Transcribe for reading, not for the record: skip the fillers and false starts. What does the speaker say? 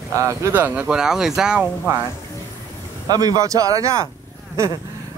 À, cứ tưởng là quần áo người Dao, không phải. À, mình vào chợ đã nhá.